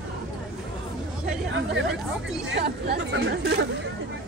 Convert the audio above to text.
Ich hätte ja auch die Platz.